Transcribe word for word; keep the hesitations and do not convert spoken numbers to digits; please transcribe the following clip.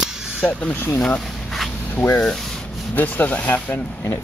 Set the machine up to where this doesn't happen and it